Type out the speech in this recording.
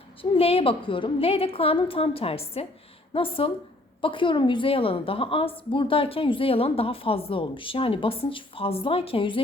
Şimdi L'ye bakıyorum. L de K'nın tam tersi. Nasıl? Bakıyorum yüzey alanı daha az. Buradayken yüzey alanı daha fazla olmuş. Yani basınç fazlayken yüzey